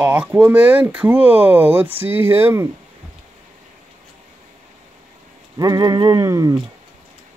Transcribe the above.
Aquaman? Cool. Let's see him. Vroom, vroom, vroom.